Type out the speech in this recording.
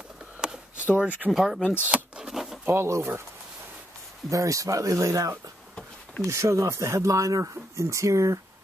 Storage compartments all over. Very smartly laid out. I'm just showing off the headliner interior.